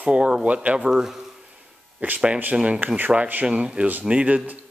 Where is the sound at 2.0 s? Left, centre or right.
Right.